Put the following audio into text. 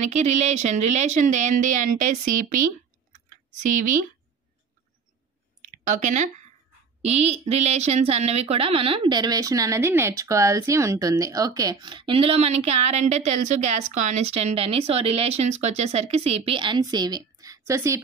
మనకి రిలేషన్ ఏంది అంటే సిపి, సివి, ఓకేనా? ఈ రిలేషన్స్ అన్నవి కూడా మనం డెరివేషన్ అనేది నేర్చుకోవాల్సి ఉంటుంది. ఓకే, ఇందులో మనకి ఆర్ అంటే తెలుసు, గ్యాస్ కాన్స్టెంట్ అని. సో రిలేషన్స్కి వచ్చేసరికి CP and CV. So CP.